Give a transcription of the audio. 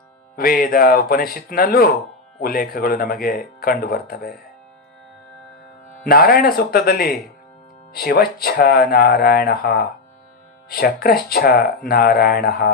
ವೇದ ಉಪನಿಷತ್ತಿನಲ್ಲೂ ಉಲ್ಲೇಖಗಳು ನಮಗೆ ಕಂಡುಬರ್ತವೆ. ನಾರಾಯಣ ಸೂಕ್ತದಲ್ಲಿ ಶಿವಶ್ಚ ನಾರಾಯಣ ಶಕ್ರಶ್ಚ ನಾರಾಯಣ.